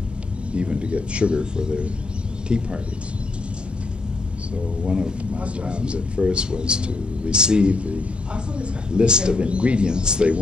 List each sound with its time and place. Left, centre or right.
0.5 s speech: right
4.8 s speech: right
5.4 s speech: right
7.7 s a man's voice: right
8.5 s speech: right